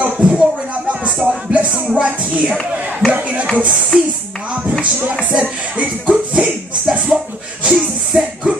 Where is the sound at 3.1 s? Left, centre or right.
Right.